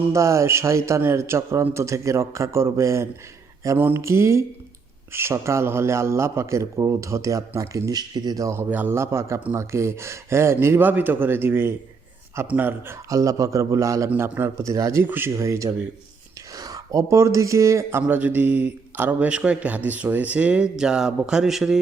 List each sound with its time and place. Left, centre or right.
0.1 s a man's voice: right
3.8 s speech: right
4.0 s a man's voice: right
8.7 s speech: right
9.0 s a man's voice: right
13.1 s a man's voice: right
14.2 s speech: right
14.6 s a man's voice: right
15.0 s speech: right
15.4 s a man's voice: right
16.6 s speech: right
18.1 s a man's voice: right; by 21.8 s centre